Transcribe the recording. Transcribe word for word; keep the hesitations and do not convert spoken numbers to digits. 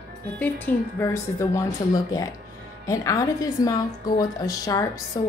The fifteenth verse is the one to look at. And out of his mouth goeth a sharp sword.